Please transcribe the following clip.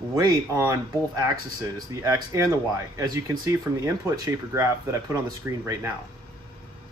Weight on both axes, the X and the Y, as you can see from the input shaper graph that I put on the screen right now.